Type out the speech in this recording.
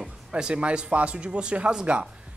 Vai ser mais fácil de você rasgar.